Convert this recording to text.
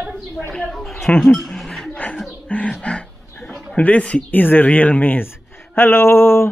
This is a real maze. Hello.